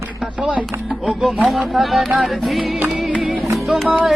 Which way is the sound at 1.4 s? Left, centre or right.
Centre.